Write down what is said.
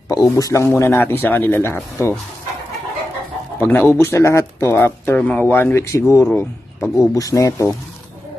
Paubos lang muna natin sa kanila lahat to. Pag naubos na lahat to, after mga 1 week siguro, pag ubos nito,